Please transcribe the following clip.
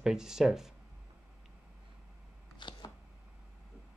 Page itself.